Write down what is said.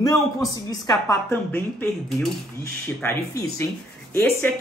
Não conseguiu escapar, também perdeu. Vixe, tá difícil, hein? Esse aqui.